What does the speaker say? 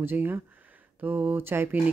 मुझे यहाँ। तो चाय पीने।